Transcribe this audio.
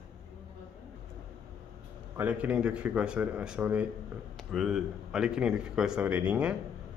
Olha que lindo que ficou essa orelha. Olha que lindo que ficou essa orelhinha.